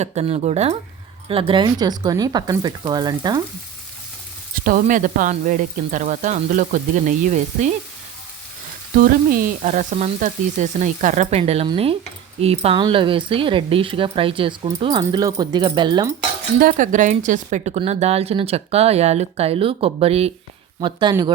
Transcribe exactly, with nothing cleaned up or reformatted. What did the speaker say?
చెక్కను కూడా అలా గ్రైండ్ చేసుకొని పక్కన పెట్టుకోవాలంట. స్టవ్ మీద పాన్ వేడెక్కిన తర్వాత అందులో కొద్దిగా నెయ్యి వేసి తురిమి ఆ రసమంతా తీసేసిన ఈ కర్ర పెండలంని ఈ పాన్లో వేసి రెడ్డిష్గా ఫ్రై చేసుకుంటూ అందులో కొద్దిగా బెల్లం, ఇందాక గ్రైండ్ చేసి పెట్టుకున్న దాల్చిన చెక్క, యాలుక్కాయలు, కొబ్బరి మొత్తాన్ని కూడా.